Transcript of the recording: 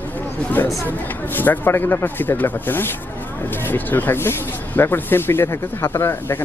Back পার্টে কিন্তু আপনার ফিতাগুলো পাচ্ছেন, হ্যাঁ স্টাইল থাকবে। ব্যাক পার্টে সেম প্রিন্টে থাকতেছে। হাতাটা দেখেন।